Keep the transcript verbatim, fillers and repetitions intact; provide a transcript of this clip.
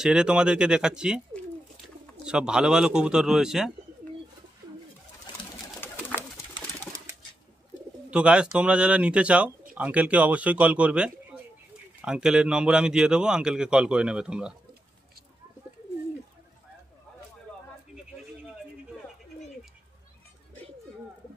ছেড়ে তোমাদেরকে দেখাচ্ছি, সব ভালো ভালো কবুতর রয়েছে। তো গাইস, তোমরা যারা নিতে চাও আঙ্কেলকে অবশ্যই কল করবে, আঙ্কেলের নম্বর আমি দিয়ে দেবো, আঙ্কেলকে কল করে নেবে তোমরা।